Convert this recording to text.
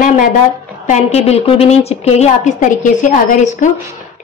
मैदा pan के बिल्कुल भी नहीं चिपकेगी। आप इस तरीके से अगर इसको